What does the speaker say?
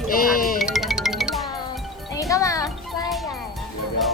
เอ อันนี้ก็มาไหว้ยายนะคะ